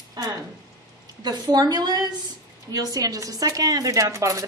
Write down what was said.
The formulas, you'll see in just a second, they're down at the bottom of the